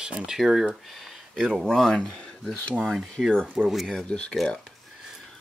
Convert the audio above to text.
Interior, it'll run this line here where we have this gap.